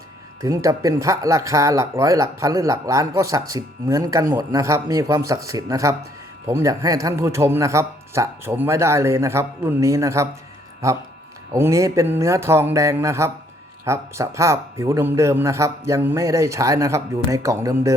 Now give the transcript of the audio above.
ถึงจะเป็นพระราคาหลักร้อยหลักพันหรือหลักล้านก็ศักดิ์สิทธิ์เหมือนกันหมดนะครับ มีความศักดิ์สิทธิ์นะครับ ผมอยากให้ท่านผู้ชมนะครับ สะสมไว้ได้เลยนะครับ รุ่นนี้นะครับครับ องค์นี้เป็นเนื้อทองแดงนะครับครับ สภาพผิวเดิมๆนะครับ ยังไม่ได้ใช้นะครับ อยู่ในกล่องเดิมๆ